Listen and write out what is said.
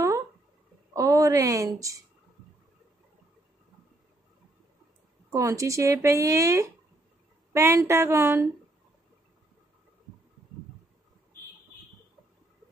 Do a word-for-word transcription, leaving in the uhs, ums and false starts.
Orange. कौन सी shape है ये? पेंटागन।